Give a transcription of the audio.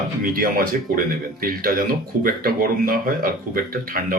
Medium আঁচে করে নেবেন। তেলটা যেন খুব একটা গরম না হয় আর খুব একটা ঠান্ডা।